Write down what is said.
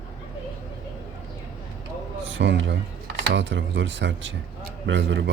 Sonra sağ tarafa doğru sertçe. Biraz böyle.